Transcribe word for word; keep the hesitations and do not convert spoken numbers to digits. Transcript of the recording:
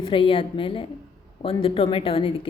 Fry ಆದಮೇಲೆ ಒಂದು ಟೊಮೆಟೊವನ್ನು ಇದಕ್ಕೆ.